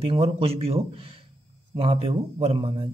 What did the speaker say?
Worm कुछ भी हो वहाँ पे वो वर्म माना।